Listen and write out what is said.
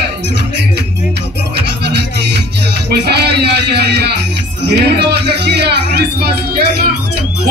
Tunawatakia Christmas njema.